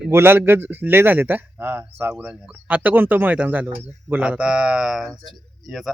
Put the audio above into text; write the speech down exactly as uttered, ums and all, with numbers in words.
गुलाल गज लय झाले का? हा, सहा गुलाल झाले. आता कोणतं मैदान झालं होतं गुलाल? आता याचा.